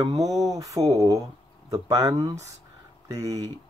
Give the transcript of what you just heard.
More for the bands, the